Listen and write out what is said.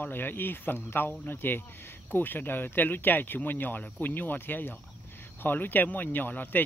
Los yog ib feem ntau no ces kuj sawv daws tej lub caij tsis muaj nyom lawm kuj nyuaj thiab yom. Ho lub caij muaj nyom los tej